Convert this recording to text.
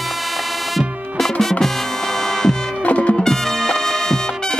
(no speech)